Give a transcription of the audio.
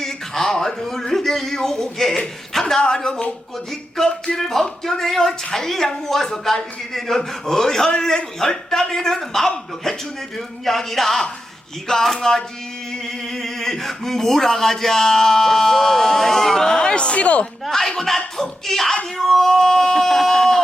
가들대욕에 당다려 먹고 네 껍질을 벗겨내어 잘량 모아서 깔게 되면 어혈내고 혈담에는 만병 해춘의 병약이라. 이 강아지 몰아가자. 얼씨구. 아이고, 나 토끼 아니오.